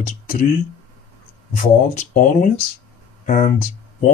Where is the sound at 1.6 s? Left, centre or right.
Left.